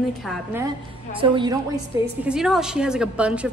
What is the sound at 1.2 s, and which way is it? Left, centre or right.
Speech, centre.